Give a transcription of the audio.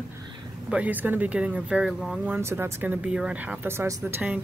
But he's going to be getting a very long one, so that's going to be around half the size of the tank.